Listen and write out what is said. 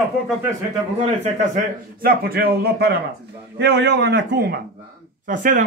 Poklon Presveta Bogorodice kad se započelo u Loparama. Evo Jovana kuma sa 7.